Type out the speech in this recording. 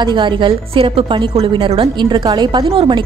அதிகாரிகள் சிறப்பு பணிக்குழுவினருடன் இன்று காலை 11 மணிக்கு.